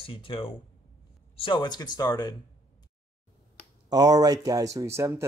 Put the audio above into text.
C2. So let's get started. Alright guys, so we have 7